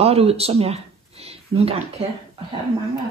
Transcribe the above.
Godt ud, som jeg nu engang kan. Og her mangler.